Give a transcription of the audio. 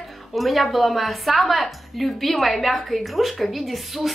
У меня была моя самая любимая мягкая игрушка в виде.